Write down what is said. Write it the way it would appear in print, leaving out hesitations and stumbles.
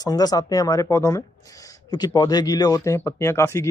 Fungus आते हैं हमारे पौधों में, क्योंकि पौधे गीले होते हैं, पत्तियां काफ़ी।